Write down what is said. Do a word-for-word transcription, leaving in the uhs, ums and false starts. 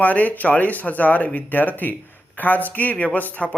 सुमारे चाळीस हजार विद्यार्थी खाजगी व्यवस्थापन.